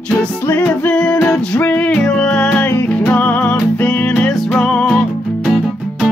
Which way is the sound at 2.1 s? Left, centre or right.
Centre.